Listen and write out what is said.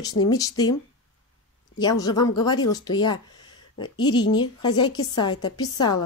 Мечты. Я уже вам говорила, что я Ирине, хозяйке сайта, писала.